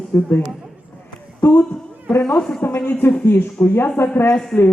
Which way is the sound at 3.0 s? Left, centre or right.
Left.